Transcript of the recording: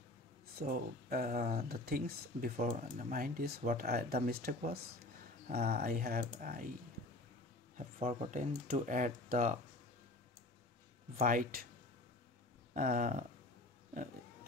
So the things before the mind is what the mistake was, I have forgotten to add the white.